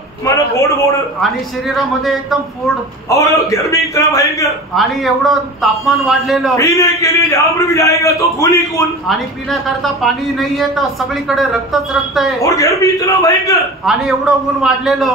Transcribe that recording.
मानो फोड़ फोड़। आणि शरीरामध्ये एकदम फोड. और गर्मी इतना भयंकर। आणि एवढं तापमान वाढलेलं. पीने के लिए जहां पर भी जाएगा तो खून ही खून। आणि पिण्याकरता पाणी नाहीये तर सगळीकडे रक्तच रक्त आहे. और गर्मी इतना भयंकर। आणि एवढं ऊन वाढलेलं.